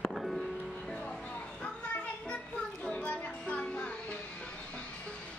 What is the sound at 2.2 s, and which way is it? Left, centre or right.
Child singing, left.